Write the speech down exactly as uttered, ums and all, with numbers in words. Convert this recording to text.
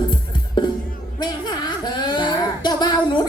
แม่คะ เออ เจ้าบ่าวหนู